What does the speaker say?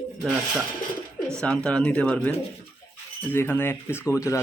যারা চান তারা নিতে পারবেন। যেখানে এক পিস কবুতর।